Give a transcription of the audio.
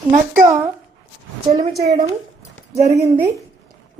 నక్క చెలిమి చేయడం జరిగింది.